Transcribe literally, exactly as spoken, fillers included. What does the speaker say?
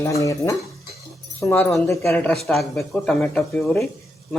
ಎಲ್ಲ ನೀರನ್ನ ಸುಮಾರು ಒಂದಕ್ಕೆ ಎರಡರಷ್ಟು ಹಾಕಬೇಕು ಟೊಮೆಟೊ ಪ್ಯೂರಿ.